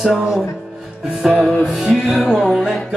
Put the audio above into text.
So the thought of you won't let go.